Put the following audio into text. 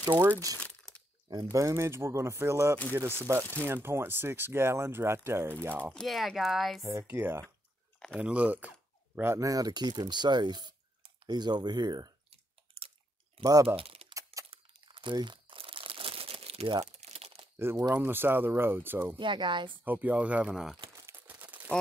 Storage and boomage, we're going to fill up and get us about 10.6 gallons right there, y'all. Yeah, guys. Heck yeah. And look, right now to keep him safe, he's over here. Bubba. See? Yeah. We're on the side of the road, so. Yeah, guys. Hope y'all's having a